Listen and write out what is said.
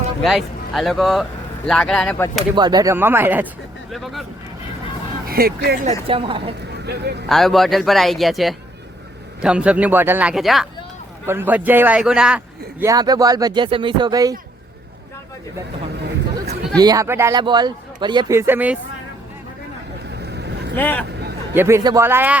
Guys, આ લોકો લાકડા અને પથ્થરથી બોલ બેટ રમવા માંડ્યા છે. એક એક લચ્છા મારે. હવે બોટલ પર આવી ગયા છે. થમ્સઅપ ની બોટલ નાખે છે. હા, પણ ભજીયા વાગ્યું ના. यहाँ पे बॉल भज्जे से मिस हो गई। ये यहाँ पे डाला बॉल, पर ये फिर से मिस। ये फिर से बॉल आया।